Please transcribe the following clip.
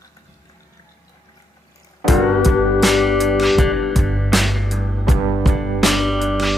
(no speech)